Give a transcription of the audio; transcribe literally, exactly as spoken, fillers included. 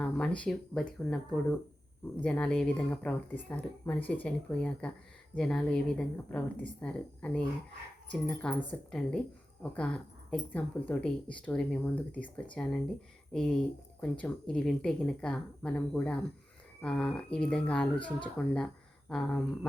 మనిషి బతికున్నప్పుడు జనాలు ఏ విధంగా ప్రవర్తిస్తారు, మనిషి చనిపోయాక జనాలు ఏ విధంగా ప్రవర్తిస్తారు అనే చిన్న కాన్సెప్ట్ అండి. ఒక ఎగ్జాంపుల్ తోటి ఈ స్టోరీ మీ ముందుకు తీసుకొచ్చానండి. ఈ కొంచెం ఇది వింటే గనక మనం కూడా ఈ విధంగా ఆలోచించకుండా.